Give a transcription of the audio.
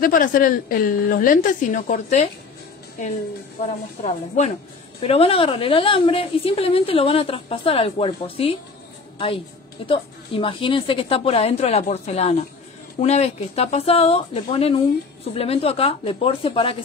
Para hacer los lentes y no corté para mostrarles. Bueno, pero van a agarrar el alambre y simplemente lo van a traspasar al cuerpo, ¿sí? Ahí. Esto, imagínense que está por adentro de la porcelana. Una vez que está pasado, le ponen un suplemento acá de porce para que